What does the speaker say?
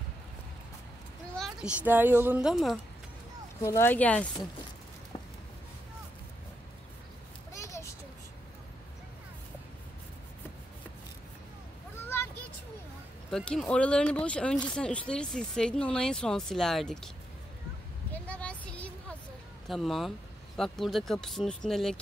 Buralarda İşler yolunda mı? Kolay gelsin. Buraya geçtim. Buralar geçmiyor. Bakayım oralarını boş. Önce sen üstleri silseydin onu en son silerdik. Gene de ben sileyim hazır. Tamam. Bak burada kapısının üstünde leke.